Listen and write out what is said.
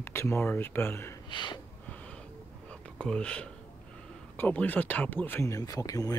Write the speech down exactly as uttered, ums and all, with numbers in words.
Tomorrow is better. Because I can't believe that tablet thing didn't fucking work.